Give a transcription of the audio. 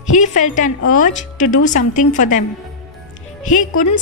He felt an urge to do something for them. He couldn't